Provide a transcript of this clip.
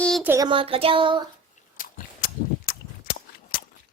제가 먹을 거죠.